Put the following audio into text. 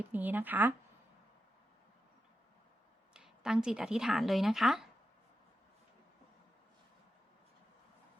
นี้นะคะ ตั้งจิตอธิษฐานเลยนะคะ